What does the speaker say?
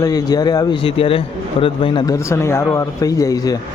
જ્યારે આવી છે ત્યારે ભરતભાઈના દર્શન હારોહાર થઈ જાય છે.